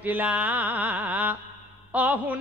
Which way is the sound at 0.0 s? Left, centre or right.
Right.